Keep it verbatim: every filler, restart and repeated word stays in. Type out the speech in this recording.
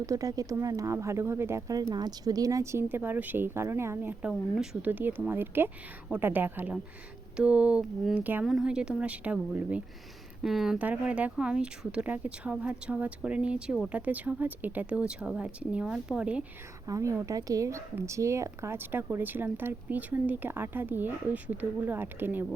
সুতোটাকে তোমরা না ভালোভাবে দেখালে না যদি না চিনতে পারো, সেই কারণে আমি একটা অন্য সুতো দিয়ে তোমাদেরকে ওটা দেখালাম। তো কেমন হয়েছে তোমরা সেটা বলবে। তারপরে দেখো আমি সুতোটাকে ছ ভাঁজ ছ ভাঁজ করে নিয়েছি, ওটাতে ছ ভাঁজ, এটাতেও ছ ভাঁজ। নেওয়ার পরে আমি ওটাকে যে কাজটা করেছিলাম তার পিছন দিকে আঠা দিয়ে ওই সুতোগুলো আটকে নেব।